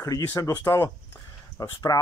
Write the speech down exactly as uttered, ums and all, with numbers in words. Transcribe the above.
Lidí jsem dostal zprávy.